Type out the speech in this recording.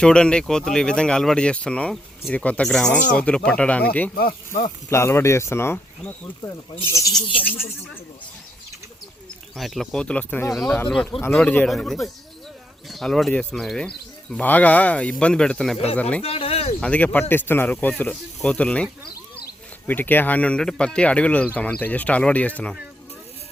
చూడండి, కోతులు ఈ విధంగా అలవాటు చేస్తున్నాం. ఇది కొత్త గ్రామం. కోతులు పట్టడానికి ఇట్లా అలవాటు చేస్తున్నాం. ఇట్లా కోతులు వస్తున్నాయి చూడండి. అలవాటు చేయడం ఇది అలవాటు చేస్తున్నాం. ఇవి బాగా ఇబ్బంది పెడుతున్నాయి ప్రజల్ని, అందుకే పట్టిస్తున్నారు కోతుల్ని. వీటికే హాని ఉండదు, పట్టి అడవిలో వదులుతాం అంతే. జస్ట్ అలవాటు చేస్తున్నాం.